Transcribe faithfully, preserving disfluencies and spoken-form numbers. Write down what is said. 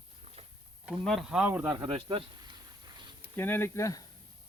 Bunlar Harvard arkadaşlar. Genellikle.